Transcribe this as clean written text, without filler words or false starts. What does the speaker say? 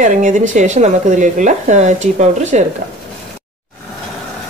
ഇറങ്ങിയതിന് ശേഷം നമുക്കിതിലേക്കുള്ള tea powder ചേർക്കാം.